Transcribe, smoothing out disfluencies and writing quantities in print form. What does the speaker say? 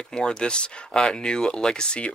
More of this new Legacy.